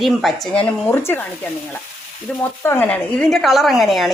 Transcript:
പച്ച ഞാൻ മുറിച്ച് കാണിക്കാം നിങ്ങളെ. ഇത് മൊത്തം അങ്ങനെയാണ്. ഇതിന്റെ കളർ അങ്ങനെയാണ്.